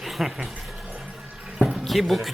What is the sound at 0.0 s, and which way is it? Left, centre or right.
Speech, centre.